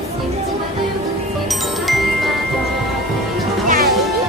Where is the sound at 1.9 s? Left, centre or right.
Centre.